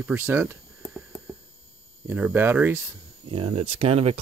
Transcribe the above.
In our batteries, and it's kind of a